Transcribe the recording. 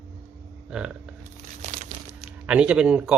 อันนี้จะเป็นก